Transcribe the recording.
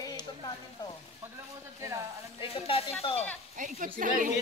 Ikot natin to. Pag lumusod sila, alam Ikot natin to. Ay, ikot lang.